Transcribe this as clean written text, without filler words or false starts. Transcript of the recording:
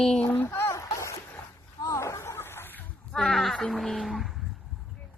Swimming, swimming.